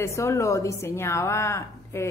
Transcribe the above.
Eso lo diseñaba.